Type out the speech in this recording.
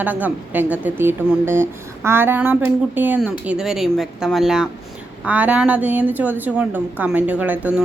അടക്കം രംഗത്തെത്തിയിട്ടുമുണ്ട്. ആരാണ് ആ പെൺകുട്ടിയെന്നും ഇതുവരെയും വ്യക്തമല്ല. ആരാണത് എന്ന് ചോദിച്ചുകൊണ്ടും കമന്റുകൾ എത്തുന്നുണ്ട്.